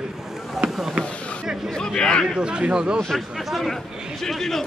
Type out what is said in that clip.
To střihal.